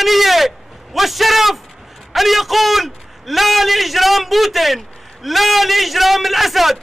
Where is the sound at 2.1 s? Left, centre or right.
Centre.